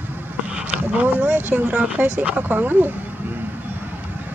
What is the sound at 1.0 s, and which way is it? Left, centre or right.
Speech, right.